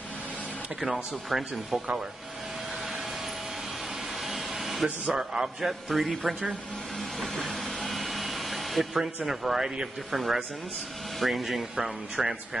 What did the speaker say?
It can also print in full color. This is our Objet 3D printer. It prints in a variety of different resins, ranging from transparent